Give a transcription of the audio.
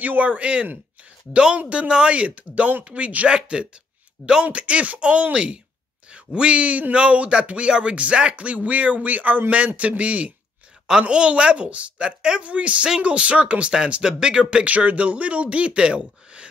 You are in. Don't deny it. Don't reject it. Don't if only. We know that we are exactly where we are meant to be on all levels, that every single circumstance, the bigger picture, the little detail,